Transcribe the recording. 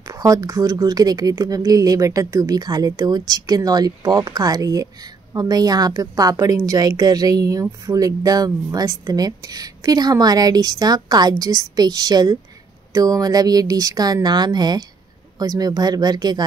बहुत घूर घूर के देख रही थी। मैं बोली ले बेटा तू भी खा ले, तो वो चिकन लॉलीपॉप खा रही है और मैं यहाँ पे पापड़ इंजॉय कर रही हूँ फुल एकदम मस्त में। फिर हमारा डिश था काजू स्पेशल, तो मतलब ये डिश का नाम है, उसमें भर भर के।